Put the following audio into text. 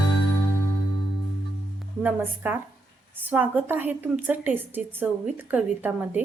नमस्कार, स्वागत आहे तुमचं टेस्टी चव विथ कवितामध्ये.